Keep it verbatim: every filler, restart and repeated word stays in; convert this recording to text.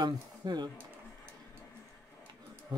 Um, yeah.